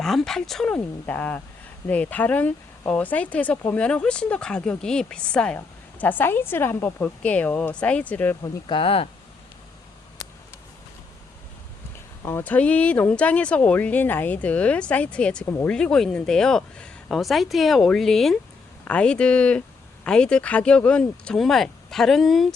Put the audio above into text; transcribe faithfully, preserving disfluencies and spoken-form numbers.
만 팔천 원입니다. 네, 다른 어, 사이트에서 보면은 훨씬 더 가격이 비싸요. 자, 사이즈를 한번 볼게요. 사이즈를 보니까 어, 저희 농장에서 올린 아이들 사이트에 지금 올리고 있는데요. 어, 사이트에 올린 아이들, 아이들 가격은 정말 다른